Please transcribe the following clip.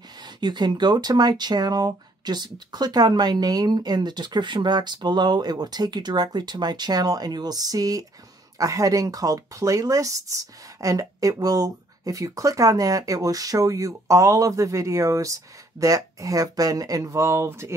You can go to my channel, just click on my name in the description box below. It will take you directly to my channel and you will see a heading called Playlists, and it will, if you click on that, it will show you all of the videos that have been involved